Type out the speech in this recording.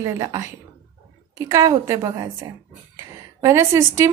आहे की काय होतंय बघायचं आहे. When a system.